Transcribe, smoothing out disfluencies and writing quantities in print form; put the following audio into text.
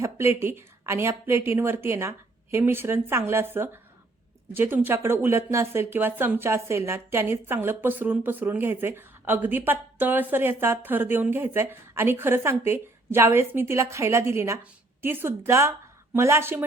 ह्या प्लेटी आणि या प्लेटींवरती आहे ना हे मिश्रण चांगलं असं जे तुमच्याकडं उलटणं असेल किंवा चमचा असेल ना त्यानेच चांगलं पसरून पसरून घ्यायचंय. अगदी पातळसर याचा थर देऊन घ्यायचा आहे. आणि खरं सांगते, ज्यावेळेस मी तिला खायला दिली ना ती सुद्धा मला अशी.